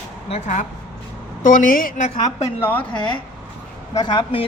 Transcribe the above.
นะครับ ตัวนี้นะครับเป็นล้อแท้ นะครับมี